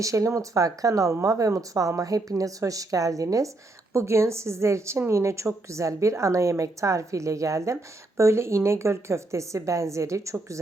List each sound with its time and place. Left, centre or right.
0.0 s speech: right
3.9 s a woman's voice: right